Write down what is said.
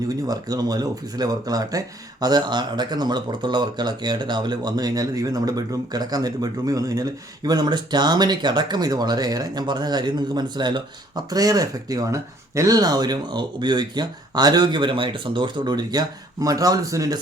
കുഞ്ഞു വർക്കുകൾ മുതൽ ഓഫീസിലെ വർക്കുകളാകട്ടെ, അത് അടക്കം നമ്മൾ പുറത്തുള്ള വർക്കുകളൊക്കെ ആയിട്ട് രാവിലെ വന്നു കഴിഞ്ഞാൽ, ഈവൻ നമ്മുടെ ബെഡ്റൂം കിടക്കാൻ നേരത്തെ ബെഡ്റൂമിൽ വന്നു കഴിഞ്ഞാൽ, ഈവൻ നമ്മുടെ സ്റ്റാമിനയ്ക്ക് അടക്കം ഇത് വളരെയേറെ, ഞാൻ പറഞ്ഞ കാര്യം നിങ്ങൾക്ക് മനസ്സിലായല്ലോ, അത്രയേറെ എഫക്റ്റീവാണ്. എല്ലാവരും ഉപയോഗിക്കുക, ആരോഗ്യപരമായിട്ട് സന്തോഷത്തോടുകൂടി ഇരിക്കുക. ട്രാവൽ സുനിൻ്റെ.